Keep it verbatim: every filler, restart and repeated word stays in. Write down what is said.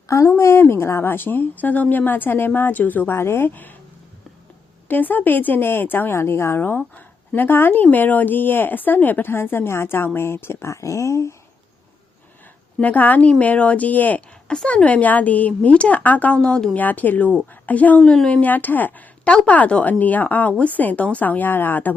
အားလုံးပဲမင်္ဂလာပါရှင်။စောစောမြန်မာ channel မှာကြိုဆိုပါရစေ။တင်ဆက်ပေးချင်တဲ့အကြောင်းအရာလေးကတော့နဂါးနီမယ်တော်ကြီးရဲ့အဆက်နွယ်ပဋ္ဌာန်းဆက်များအကြောင်းပဲဖြစ်ပါတယ်။နဂါးနီမယ်တော်ကြီးရဲ့အဆက်နွယ်များသည်မီးဓာတ်အားကောင်းသောသူများဖြစ်လို့အရောင်လွင်လွင်များထက်တောက်ပသောအနီရောင်အားဝတ်ဆင်သုံးဆောင်ရတာသ